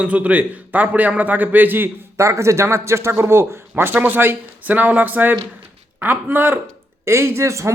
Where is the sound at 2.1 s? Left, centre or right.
Right.